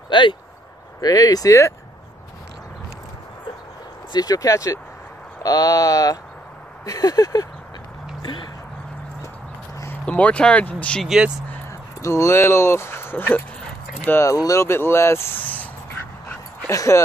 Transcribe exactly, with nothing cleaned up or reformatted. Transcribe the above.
Hey, right here, you see it? Let's see if she'll catch it. Uh, the more tired she gets, the little, the little bit less.